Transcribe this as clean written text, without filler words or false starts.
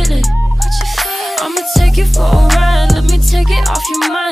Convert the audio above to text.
I'ma take you for a ride, let me take it off your mind.